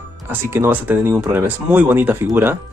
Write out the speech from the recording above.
Así que no vas a tener ningún problema. Es muy bonita figura.